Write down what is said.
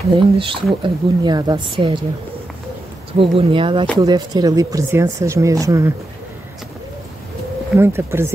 Ainda estou agoniada, a sério. Estou agoniada, aquilo deve ter ali presenças mesmo. Muita presença.